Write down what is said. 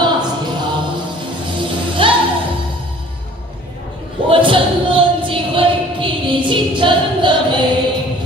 我沉沦几回，一点倾城的美。